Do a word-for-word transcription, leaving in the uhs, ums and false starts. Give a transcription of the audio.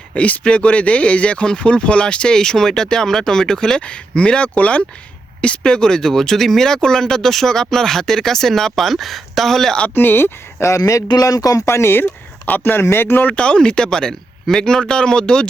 Spray করে দেই। এই যে এখন ফুল ফল আসছে, এই সময়টাতে আমরা টমেটো খেলে মিরাকুলান স্প্রে করে দেবো। যদি মিরাকোলানটা দর্শক আপনার হাতের কাছে না পান, তাহলে আপনি ম্যাকডুলান কোম্পানির আপনার ম্যাগনলটাও নিতে পারেন। ম্যাগনলটার মধ্যেও।